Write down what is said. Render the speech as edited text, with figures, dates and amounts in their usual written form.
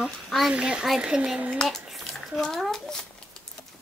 I'm going to open the next one.